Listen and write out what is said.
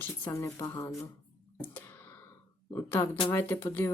Непогано. Так, давайте подивимося.